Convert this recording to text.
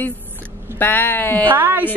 Bye. Bye.